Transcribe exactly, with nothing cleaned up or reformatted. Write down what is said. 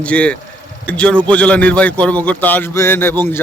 যে একজন উপজেলা নির্বাহী কর্মকর্তা আসবেন এবং।